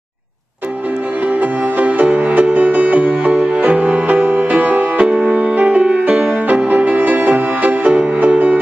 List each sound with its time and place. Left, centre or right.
1.4 s music: right